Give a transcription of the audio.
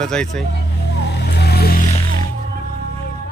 जायचंय.